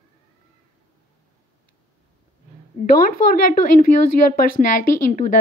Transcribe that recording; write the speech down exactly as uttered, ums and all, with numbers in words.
Don't forget to infuse your personality into the